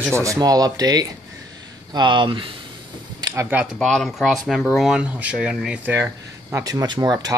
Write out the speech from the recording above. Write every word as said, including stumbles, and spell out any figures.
Just a small update. Um, I've got the bottom cross member on. I'll show you underneath there. Not too much more up top.